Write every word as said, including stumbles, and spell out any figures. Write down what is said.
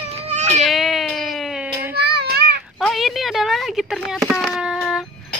Yeay. Oh, ini ada lagi ternyata.